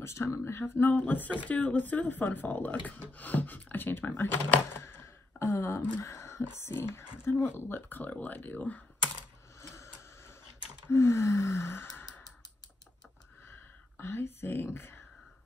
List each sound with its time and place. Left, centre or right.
0.0 s speech: left
6.0 s a sound: left
6.6 s speech: left
10.9 s sigh: left
13.5 s whispering: left